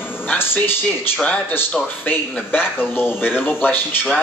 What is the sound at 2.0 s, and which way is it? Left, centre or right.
A man's voice, left.